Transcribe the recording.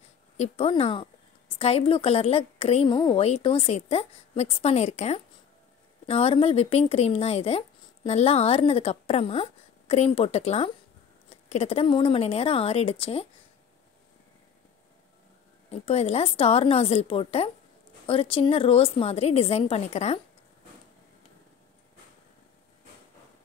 இப்போது நான் sky blue கலரில் க்ரீமும் ஒயிட்டும் சேர்த்து மிக்ஸ் பண்ணியிருக்கேன். Normal whipping cream தான் இது. நல்லா ஆறுனதுக்கப்புறமா க்ரீம் போட்டுக்கலாம். கிட்டத்தட்ட 3 மணி நேரம் ஆறிடுச்சு. இப்போ இதில் ஸ்டார் நாசில் போட்டு ஒரு சின்ன ரோஸ் மாதிரி டிசைன் பண்ணிக்கிறேன்.